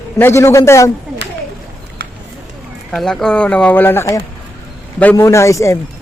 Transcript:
Najilugan tayo. Kala ko nawawala na kayo. Bye muna, SM.